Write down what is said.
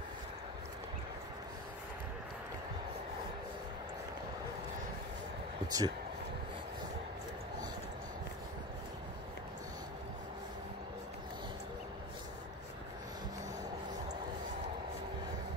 こっち。